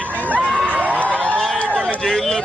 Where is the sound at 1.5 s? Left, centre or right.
Left.